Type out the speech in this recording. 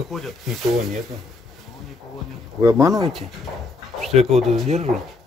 Ходят. Никого нету. Ну, никого нет. Вы обманываете? Что я кого-то задерживаю?